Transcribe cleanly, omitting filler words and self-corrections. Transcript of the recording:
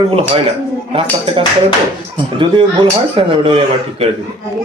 ভুল হয় না, আস্তে আস্তে কাজ করে তো, যদিও ভুল হয় সেন্সার বোর্ডে আবার ঠিক করে দিবে।